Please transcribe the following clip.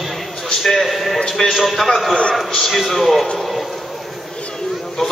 そしてモチベーション高く1シーズンを。